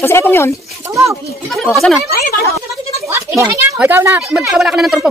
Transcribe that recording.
Kasi etong yun. Oh, asan na? Oh, ikaw na, magkawala ka na ng trumpo.